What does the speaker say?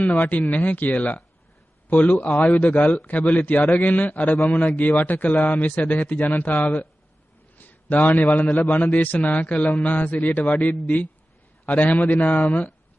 වටින්නේ නැහැ කියලා. පොළු ආයුධ ගල් කැබලිති අරගෙන අර බමුණගේ වට කළා මේ සැදැහැති ජනතාව. දානේ වළඳලා බණ දේශනා කළා. උන්වහන්සේ එළියට වඩිද්දි අර හැම දිනාම.